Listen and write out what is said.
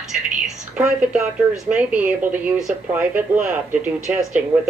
Activities. Private doctors may be able to use a private lab to do testing with